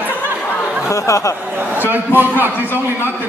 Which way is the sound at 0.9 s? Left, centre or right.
Left.